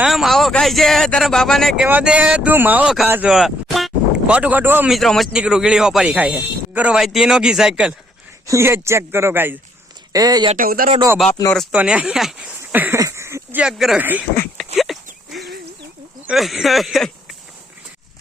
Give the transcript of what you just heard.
હા, માવો ખાય છે. તારા બાપાને કેવા દે, તું માવો ખાશો. ખોટું ખોટું હો મિત્રો, મસ્તી કરું. ગીળી હોપારી ખાય છે. કરો ભાઈ, તીનો કી સાયકલ એ ચેક કરો ગાઈસ. એ હેઠે ઉતારો ડો બાપનો રસ્તો ને. ચેક કરો.